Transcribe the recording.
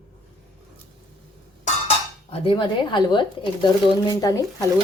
अधेमध्ये हलवत एक दर 2 मिनिटांनी हलवून.